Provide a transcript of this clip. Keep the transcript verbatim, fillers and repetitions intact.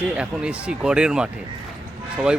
এখন এসছি গড়ের মাঠে। সবাই।